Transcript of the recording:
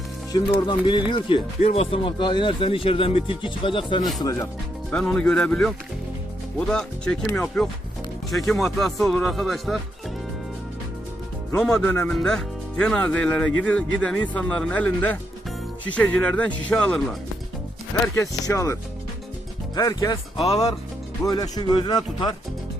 Şimdi oradan biri diyor ki bir basamak daha inersen içeriden bir tilki çıkacak, seni ısıracak. Ben onu görebiliyorum. O da çekim yapıyor. Çekim hatası olur arkadaşlar. Roma döneminde cenazelere giden insanların elinde şişecilerden şişe alırlar. Herkes şişe alır. Herkes ağlar, böyle şu gözüne tutar.